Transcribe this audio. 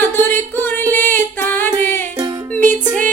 আদর করলে তারে মিছে।